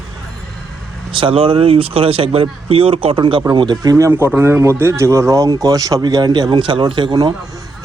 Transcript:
সালোয়ারের ইউজ করা হয়েছে একবারে পিওর কটন কাপড়ের মধ্যে, প্রিমিয়াম কটনের মধ্যে, যেগুলো রং কস সবই গ্যারান্টি এবং সালোয়ার থেকে কোনো